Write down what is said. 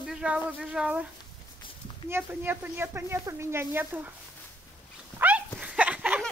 Убежала, убежала. Нету, нету, нету, нету, меня нету. Ай!